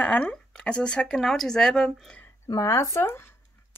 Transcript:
An. Also es hat genau dieselbe Maße.